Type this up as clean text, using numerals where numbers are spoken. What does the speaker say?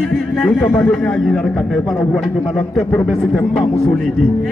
N ka badenya yira ka na i bara wali ɲuman lɔn, n tɛ promesse tɛ n mamuso le di.